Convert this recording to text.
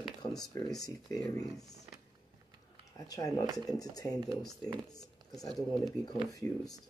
Conspiracy theories. I try not to entertain those things because I don't want to be confused.